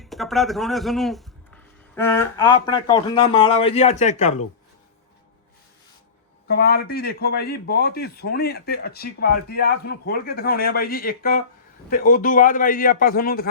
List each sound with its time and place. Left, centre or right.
0.0 s speech: centre
6.5 s a man's voice: left